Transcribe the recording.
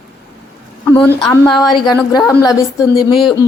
అమ్మవారి అనుగ్రహం లభిస్తుంది. మీ.